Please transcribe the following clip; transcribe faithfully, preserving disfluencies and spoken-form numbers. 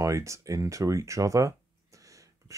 Sides into each other.